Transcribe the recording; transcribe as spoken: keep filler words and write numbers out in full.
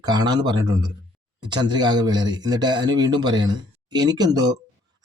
കാണാമെന്ന് പറഞ്ഞിട്ടുണ്ട്. ചന്ദ്രിക ആകെ വിളറി. എന്നിട്ട് അനു വീണ്ടും പറയാണ്, എനിക്കെന്തോ.